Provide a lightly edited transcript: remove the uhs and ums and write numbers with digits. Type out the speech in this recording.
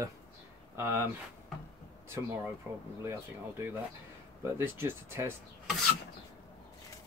Tomorrow probably, I think I'll do that. But this is just a test.